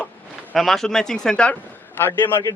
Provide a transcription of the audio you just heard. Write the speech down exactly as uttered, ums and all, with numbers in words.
Masud matching centre, R D market.